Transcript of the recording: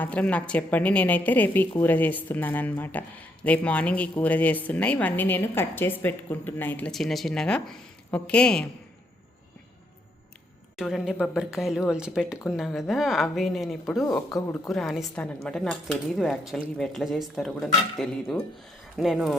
మాత్రం నాకు చెప్పండి. నేనైతే రేపు ఈ కూర చేస్తున్నాను అనమాట. రేపు మార్నింగ్ ఈ కూర చేస్తున్నా. ఇవన్నీ నేను కట్ చేసి పెట్టుకుంటున్నా ఇట్లా చిన్న చిన్నగా. ఓకే, చూడండి బొబ్బరికాయలు ఒలిచి పెట్టుకున్నా కదా, అవి నేను ఇప్పుడు ఒక్క ఉడుకు రానిస్తానమాట. నాకు తెలియదు యాక్చువల్గా ఇవి ఎట్లా చేస్తారో కూడా నాకు తెలీదు. నేను.